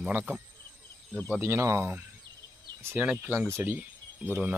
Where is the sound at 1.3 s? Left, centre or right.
Right.